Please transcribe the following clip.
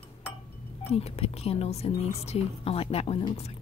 You could put candles in these too. I like that one. It looks like